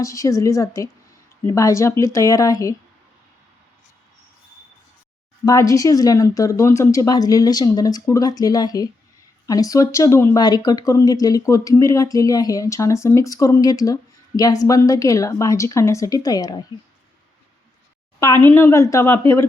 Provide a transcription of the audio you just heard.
अशी शिजली जाते आणि भाजी आपली तयार आहे. भाजी शिजल्यानंतर 2 चमचे भाजलेले शेंगदाण्याचं कूट घातलेलं आहे आणि स्वच्छ धुवून बारीक कट करून घेतलेली कोथिंबीर घातलेली आहे आणि छान असं मिक्स करून घेतलं. गॅस बंद केला. भाजी खाण्यासाठी तयार आहे. पाणी न घालता वाफेवर.